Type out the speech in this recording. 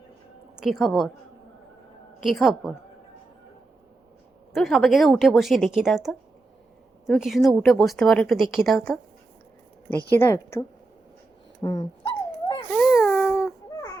কি খবর, কি খবর? তুমি সবাইকে উঠে বসিয়ে দেখিয়ে দাও তো, তুমি কি সুন্দর উঠে বসতে পারো, একটু দেখিয়ে দাও তো, দেখিয়ে দাও একটু। হুম।